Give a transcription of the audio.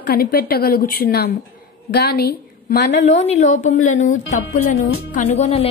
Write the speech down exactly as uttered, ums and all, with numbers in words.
కనిపెట్టగలుగుచున్నాము గాని మనలోని లోపములను తప్పులను కనుగొనలే.